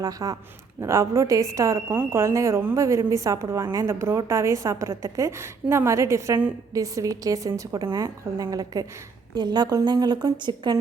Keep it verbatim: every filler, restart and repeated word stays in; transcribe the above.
மிளகா. அவ்வளோ டேஸ்ட்டாக இருக்கும். குழந்தைங்க ரொம்ப விரும்பி சாப்பிடுவாங்க. இந்த புரோட்டாவே சாப்பிட்றதுக்கு இந்த மாதிரி டிஃப்ரெண்ட் டிஷ் வீட்டிலேயே செஞ்சு கொடுங்க குழந்தைங்களுக்கு. எல்லா குழந்தைங்களுக்கும் சிக்கன்.